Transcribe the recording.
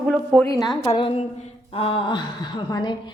ওগুলো পরি না, কারণ মানে।